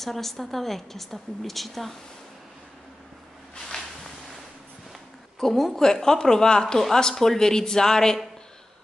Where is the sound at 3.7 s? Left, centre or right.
Centre.